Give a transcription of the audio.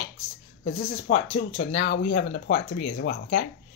Because this is part 2, so now we having the part 3 as well, okay?